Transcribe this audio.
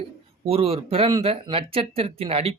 ஒருவர் பிறந்த நட்சத்திரத்தின்.